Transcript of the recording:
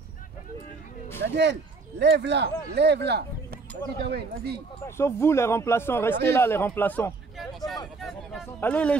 Daniel, lève-la, lève-la. Vas-y, Dawel, vas-y. Sauf vous les remplaçants, restez là les remplaçants. Allez les